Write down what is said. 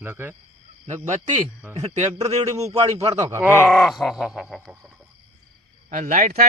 નકે? નક બત્તી ટ્રેક્ટર દેવડી ઉપાડી ફરતો ખભે. ઓહોહોહોહો. અને લાઈટ થાય.